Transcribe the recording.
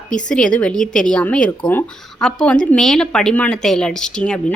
பிசுறு எதுவும் வெளியே தெரியாமல் இருக்கும். அப்போ வந்து மேலே படிமான தையல் அடிச்சிட்டிங்க அப்படின்னா.